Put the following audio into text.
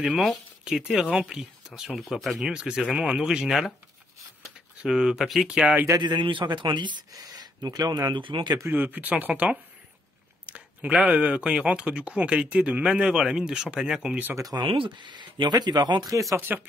Élément qui était rempli. Attention de quoi pas abîmer parce que c'est vraiment un original. Ce papier il date des années 1890. Donc là, on a un document qui a plus de 130 ans. Donc là, quand il rentre du coup en qualité de manœuvre à la mine de Champagnac en 1891, et en fait, il va rentrer et sortir.